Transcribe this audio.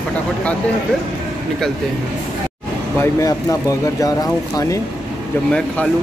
फटाफट खाते हैं फिर निकलते हैं। भाई मैं अपना बर्गर जा रहा हूँ खाने, जब मैं खा लूँ।